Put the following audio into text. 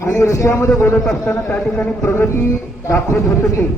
आणि रशियामध्ये बोलत असताना त्या ठिकाणी प्रगती दाखवत होतं ते.